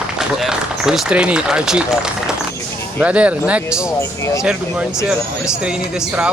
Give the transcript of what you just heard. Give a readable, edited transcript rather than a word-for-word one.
Police trainee Archie. Brother, next. Sir, good morning, sir. Police trainee Destrao.